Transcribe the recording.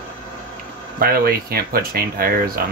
By the way, you can't put chain tires on